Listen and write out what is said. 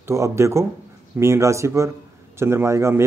तो अब देखो, मीन राशि पर चंद्रमा आएगा।